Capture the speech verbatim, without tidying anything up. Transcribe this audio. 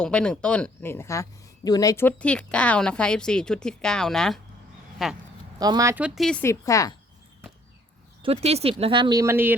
งไปหนึ่งต้นนี่นะคะ อยู่ในชุดที่เก้านะคะ FC ชุดที่เก้านะ ค่ะ ต่อมาชุดที่สิบค่ะ ชุดที่สิบนะคะ มีมณี